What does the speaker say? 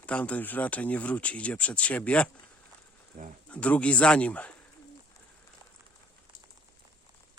Tamten już raczej nie wróci, idzie przed siebie. Drugi za nim.